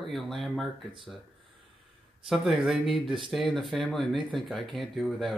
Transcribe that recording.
A landmark. It's something they need to stay in the family, and they think I can't do without.